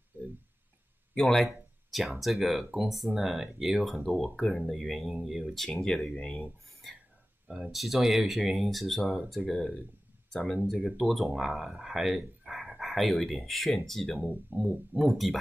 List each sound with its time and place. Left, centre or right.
0.1 s a sound: right
1.1 s speech: centre
4.2 s speech: centre
5.5 s speech: centre
7.4 s speech: centre
7.7 s speech: centre
14.6 s speech: centre
15.0 s speech: centre